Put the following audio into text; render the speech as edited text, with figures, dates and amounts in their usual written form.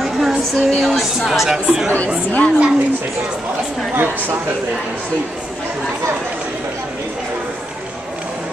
Lighthouses.